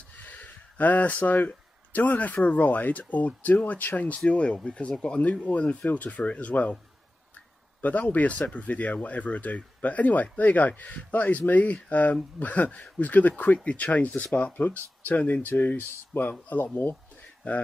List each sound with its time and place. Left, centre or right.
0.2 s a sound: left
1.5 s speech: left
7.8 s speech: left